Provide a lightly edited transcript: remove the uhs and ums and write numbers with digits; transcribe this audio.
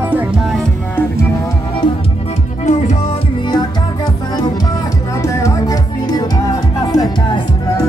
Secar em cima do chão. Não jogue minha carcaça no pátio, na terra que eu filho a secar em cima.